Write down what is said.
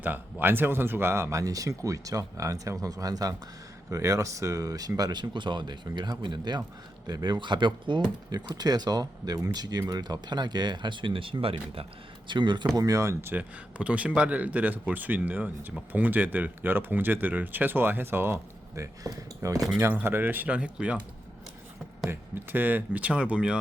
뭐 안세영 선수가 많이 신고 있죠. 안세영 선수 항상 그 에어러스 신발을 신고서 경기를 하고 있는데요. 매우 가볍고 코트에서 움직임을 더 편하게 할 수 있는 신발입니다. 지금 이렇게 보면 이제 보통 신발들에서 볼 수 있는 이제 막 봉제들, 여러 봉제들을 최소화해서 경량화를 실현했고요. 밑에 밑창을 보면.